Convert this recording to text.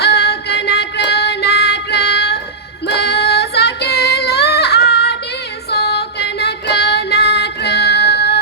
Kena kena kena. Mesakela adiso kena kena kena.